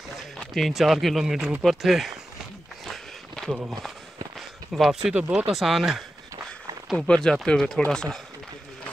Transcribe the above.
3-4 kilometre ऊपर थे, तो वापसी तो बहुत आसान है, ऊपर जाते हुए थोड़ा सा।